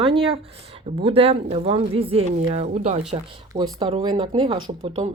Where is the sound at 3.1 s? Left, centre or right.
Centre.